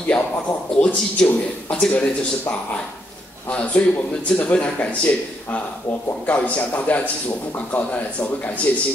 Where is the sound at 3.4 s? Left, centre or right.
Left.